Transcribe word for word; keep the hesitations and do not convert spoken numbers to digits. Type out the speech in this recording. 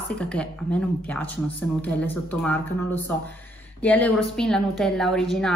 Che a me non piacciono queste Nutelle sottomarca, non lo so. Lì all'Eurospin la Nutella originale.